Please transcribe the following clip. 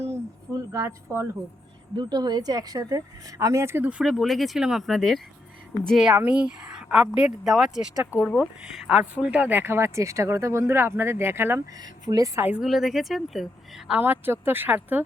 ফুল গাছ ফল হোক, দুটো হয়েছে একসাথে। আমি আজকে দুপুরে বলে গেছিলাম আপনাদের যে আমি আপডেট দেওয়ার চেষ্টা করব আর ফুলটাও দেখাবার চেষ্টা করবো। তো বন্ধুরা আপনাদের দেখালাম ফুলের সাইজগুলো, দেখেছেন তো? আমার চোখ তো স্বার্থ।